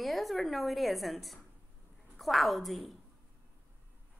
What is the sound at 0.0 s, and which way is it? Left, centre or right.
Speech, centre.